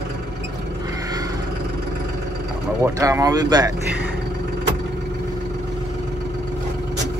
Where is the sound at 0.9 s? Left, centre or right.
Centre.